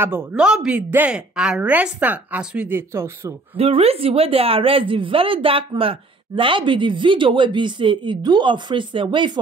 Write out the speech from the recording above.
No be dem arrest am as we dey talk so. The reason wey dem arrest the Very Dark Man na be the video wey be say e do of recent wey for.